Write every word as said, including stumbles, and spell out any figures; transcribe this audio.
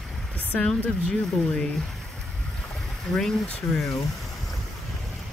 The sound of Jubilee. Ring true.